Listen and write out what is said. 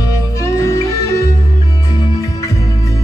(no speech)